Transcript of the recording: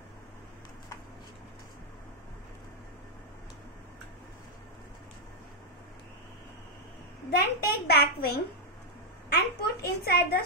Then take back wing and put inside the